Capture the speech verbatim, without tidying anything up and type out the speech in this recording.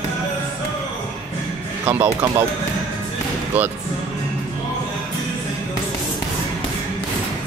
Combo, combo. Good.